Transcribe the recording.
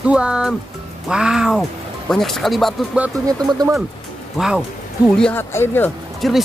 Tuan. Wow, banyak sekali batu-batunya teman-teman. Wow, tuh lihat airnya jernih.